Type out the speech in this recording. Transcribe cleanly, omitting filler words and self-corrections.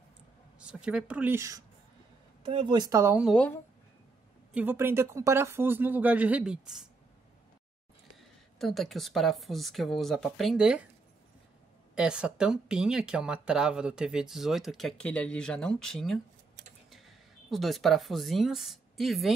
Isso aqui vai pro lixo. Então eu vou instalar um novo e vou prender com parafuso no lugar de rebites. Então tá aqui os parafusos que eu vou usar para prender. Essa tampinha, que é uma trava do TV18, que aquele ali já não tinha. Os dois parafusinhos. E vem